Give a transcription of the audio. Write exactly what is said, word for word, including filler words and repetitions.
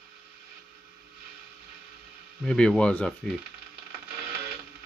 Maybe it was F E.